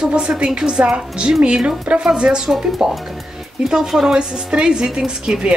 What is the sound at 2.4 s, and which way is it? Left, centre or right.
Speech, centre.